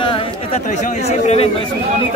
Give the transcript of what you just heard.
Esta tradición y siempre vengo, es un bonito.